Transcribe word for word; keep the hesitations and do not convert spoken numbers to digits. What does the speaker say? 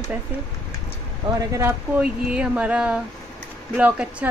पैसे। और अगर आपको ये हमारा ब्लॉग अच्छा।